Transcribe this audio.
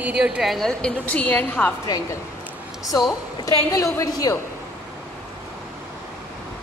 Interior triangle into 3.5 triangle. So triangle over here.